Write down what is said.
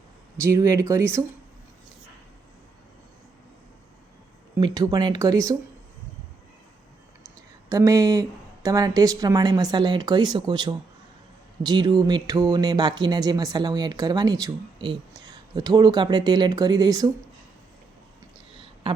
જીરું એડ કરીશું, મીઠું પણ એડ કરીશું. તમે તમારા ટેસ્ટ પ્રમાણે મસાલા એડ કરી શકો છો. જીરું, મીઠું ને બાકીના જે મસાલા હું એડ કરવાની છું એ. તો થોડુંક આપણે તેલ એડ કરી દઈશું.